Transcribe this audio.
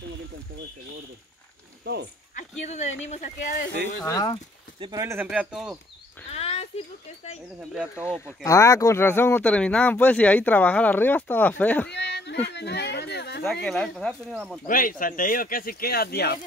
Tengo ahorita en todo este borde. Todo. Aquí es donde venimos aquella vez. Sí. Ajá. Sí, pero ahí le sembré a todo. Ah, sí, porque está ahí. Ahí le sembré a todo porque... Ah, con razón no terminaban pues, y ahí trabajar arriba estaba feo. Arriba ya no se ve nada. O sea que la vez pasada tenía la montañita. Güey, te digo casi queda de a